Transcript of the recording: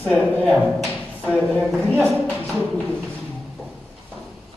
CM, CM крест, еще плюс ко всему.